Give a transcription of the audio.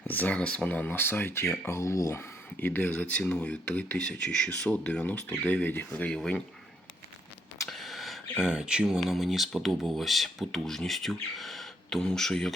Зараз вона на сайті Allo іде за ціною 3699 гривень. Чим вона мені сподобалась? Потужністю, тому що